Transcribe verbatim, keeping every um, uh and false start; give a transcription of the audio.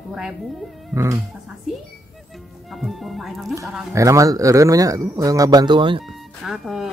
Ribu Hmm. Sasasi. Kapungkur mah ayeuna nya. Ayeuna mah eureun nya ngabantu mah nya. Atau.